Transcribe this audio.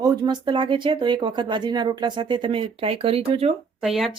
બહુ જ મસ્ત લાગે છે. તો એક વખત બાજરીના રોટલા સાથે તમે ટ્રાય કરી જોજો. તૈયાર.